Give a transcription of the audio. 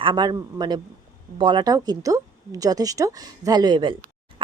আমার মানে বলাটাও কিন্তু যথেষ্ট ভ্যালুয়েবল।